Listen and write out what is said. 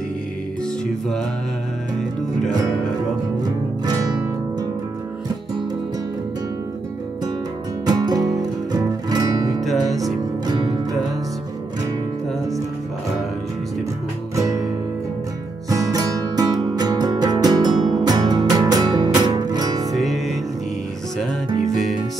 Este vai durar o amor. Muitas e muitas e muitas lavagens depois. Feliz aniversário.